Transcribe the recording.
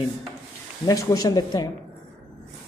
Next question देखते हैं।